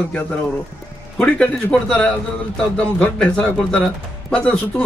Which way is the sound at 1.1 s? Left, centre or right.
Centre.